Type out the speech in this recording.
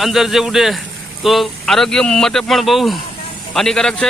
અંદર જે ઉડે તો આરોગ્ય માટે પણ બહુ હાનિકારક છે.